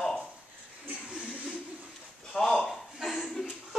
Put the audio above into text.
Paul. Paul.